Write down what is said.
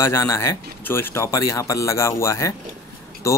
जाना है, जो स्टॉपर यहाँ पर लगा हुआ है। तो।